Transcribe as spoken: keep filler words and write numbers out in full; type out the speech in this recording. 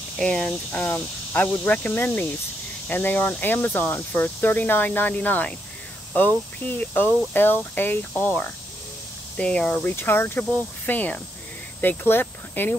And um, I would recommend these. And they are on Amazon for thirty-nine ninety-nine. O P O L A R. They are a rechargeable fan. They clip anywhere.